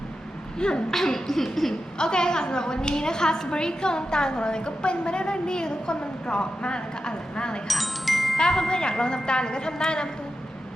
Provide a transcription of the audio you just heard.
โอเคค่ะสำหรับวันนี้นะคะสตรอเบอรี่เครื่องน้ำตาลของเราเนี่ยก็เป็นไปได้ด้วยดีค่ะทุกคนมันกรอบมากแล้วก็อร่อยมากเลยค่ะ ถ้าเพื่อนๆอยากลองทำตามเนี่ยก็ทำได้นะ